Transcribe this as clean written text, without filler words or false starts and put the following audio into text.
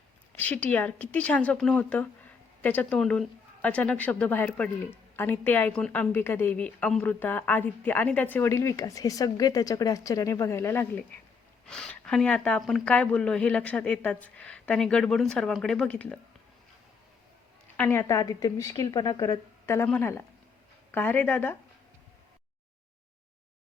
Shit यार, किती छान स्वप्न होतं. त्याच्या तोंडून अचानक शब्द बाहेर पडले आणि ते ऐकून अंबिका देवी, अमृता, आदित्य आणि त्याचे वडील विकास हे सगळे त्याच्याकडे आश्चर्याने बघायला लागले. आणि आता आपण काय बोललो हे लक्षात येताच त्याने गडबडून सर्वांकडे बघितलं. आणि आता आदित्य मिश्किलपणा करत त्याला म्हणाला, का रे दादा?